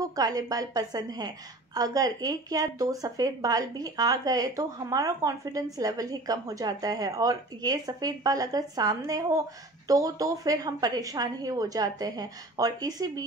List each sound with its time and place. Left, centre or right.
0.0 s a woman's voice: right